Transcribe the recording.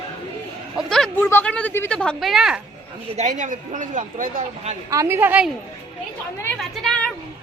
ও তোর বুড়বকের মধ্যে দিবি তো ভাগবে না। আমি তো যাইনি, আমি তো পিছনে ছিলাম, তোরাই তো ভালো। আমি ভাগাইনি। এই চন্দনের বাচ্চাটা।